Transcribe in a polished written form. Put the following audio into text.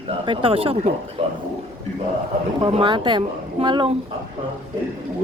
ไปต่อช่อง 6 พอมาแต่มาลง